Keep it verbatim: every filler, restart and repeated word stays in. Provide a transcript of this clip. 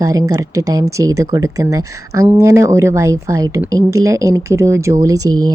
കാര്യം correct time ചെയ്ത് കൊടുക്കുന്ന അങ്ങനെ ഒരു വൈഫായിട്ടും എങ്കിൽ എനിക്കൊരു ജോലി ചെയ്യാൻ.